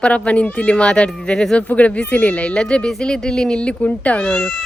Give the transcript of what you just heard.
ರಪ್ಪ ನಿಂತಿಲ್ಲಿ ಮಾತಾಡ್ತಿದ್ದೇನೆ. ಸ್ವಲ್ಪ ಕೂಡ ಬಿಸಿಲಿಲ್ಲ, ಇಲ್ಲಾಂದ್ರೆ ಬಿಸಿಲಿದ್ರೆ ಇಲ್ಲಿ ನಿಲ್ಲಿಕ್ಕೆ ಉಂಟ ನಾನು.